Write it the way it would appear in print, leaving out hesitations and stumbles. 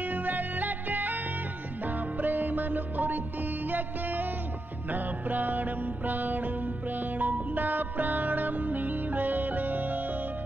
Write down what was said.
వెళ్ళకే, నా ప్రేమను ఉరితీయకే, నా ప్రాణం ప్రాణం ప్రాణం నా ప్రాణం నీవేలే.